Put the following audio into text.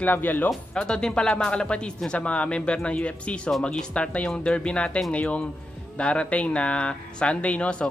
Clavia Loft. Shoutout din pala mga kalapatids dun sa mga member ng UFC. So mag-start na yung derby natin ngayong darating na Sunday, no? So